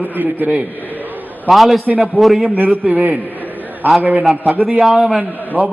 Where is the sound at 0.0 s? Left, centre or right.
Right.